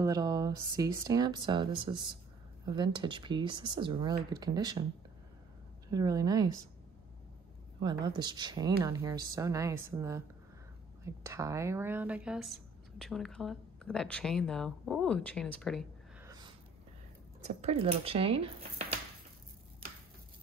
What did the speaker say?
Little C stamp. So this is a vintage piece. This is in really good condition. This is really nice. Oh, I love this chain on here. It's so nice. And the like tie around, I guess is what you want to call it. Look at that chain though. Oh, the chain is pretty. It's a pretty little chain.